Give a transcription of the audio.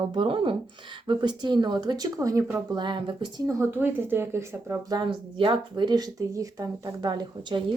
Оборону, ви постійно от в очікуванні проблем, ви постійно готуєтесь до якихось проблем, як вирішити їх там і так далі. Хоча їх